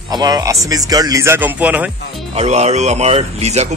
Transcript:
আমাৰ Assamese girl Liza গম পোৱা নহয়? আৰু আমাৰ লিজাকো।